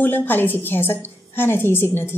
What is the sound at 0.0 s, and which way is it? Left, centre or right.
A woman's voice, left.